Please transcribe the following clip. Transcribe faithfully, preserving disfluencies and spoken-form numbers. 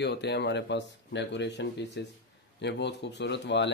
होते हैं हमारे पास डेकोरेशन पीसेस। ये बहुत खूबसूरत वाल है।